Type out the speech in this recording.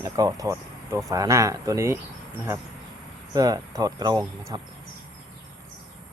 แล้วก็ถอดตัวฝาหน้าตัวนี้นะครับ เพื่อถอดกรองนะครับ